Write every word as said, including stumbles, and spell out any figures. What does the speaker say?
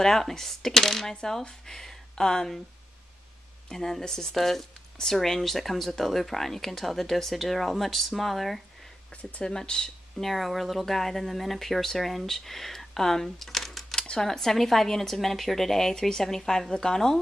It out and I stick it in myself. Um, and then this is the syringe that comes with the Lupron. You can tell the dosages are all much smaller because it's a much narrower little guy than the Menopur syringe. Um, so I'm at seventy-five units of Menopur today, three seventy-five of the Gonal.